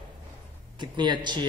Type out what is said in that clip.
कितनी अच्छी।